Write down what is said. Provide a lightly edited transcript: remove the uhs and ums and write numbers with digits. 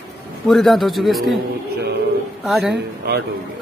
पूरे दांत हो चुके इसके? 2, 4, 8 हैं। 8 हो गए।